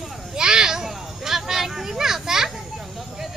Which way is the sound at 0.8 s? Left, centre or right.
Centre.